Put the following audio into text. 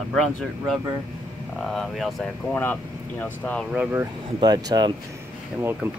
Brunswick rubber. We also have corn op, you know, style rubber, but and we'll